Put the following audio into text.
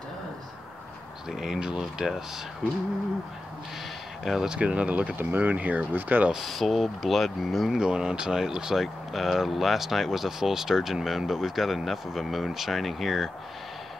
Does. It's the angel of death. Ooh. Let's get another look at the moon here. We've got a full blood moon going on tonight. It looks like last night was a full sturgeon moon, but we've got enough of a moon shining here.